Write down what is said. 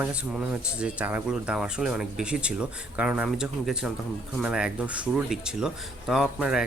আমার কাছে মনে হচ্ছে যে চারাগুলোর দাম আসলে অনেক বেশি ছিল, কারণ আমি যখন গেছিলাম তখন বৃক্ষ মেলা একদম শুরুর দিক ছিল। তাও আপনারা।